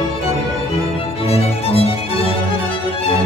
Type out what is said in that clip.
(no speech)